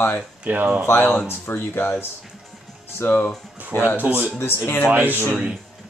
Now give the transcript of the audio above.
Yeah, violence for you guys. So yeah, this animation.